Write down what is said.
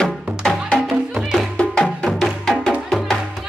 Avec le sourire.